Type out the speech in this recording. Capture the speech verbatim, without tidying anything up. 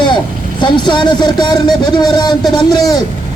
സംസ്ഥാന സർക്കാരിന്റെ പൊതുമരാമത്ത് മന്ത്രി.